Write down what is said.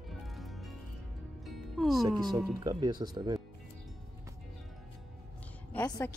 Isso aqui são tudo cabeças, tá vendo? Essa aqui.